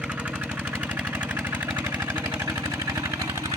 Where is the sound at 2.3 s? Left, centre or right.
Right.